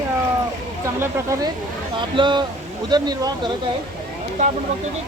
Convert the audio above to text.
चांगल्या प्रकारे आपलं उदरनिर्वाह करत आहे. आता आपण बघतो की.